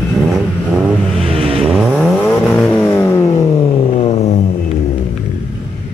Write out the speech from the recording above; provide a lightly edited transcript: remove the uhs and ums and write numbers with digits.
(no speech)